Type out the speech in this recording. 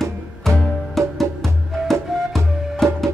(no speech)